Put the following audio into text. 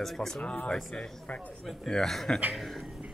As possible. Like, Okay, practice. Yeah.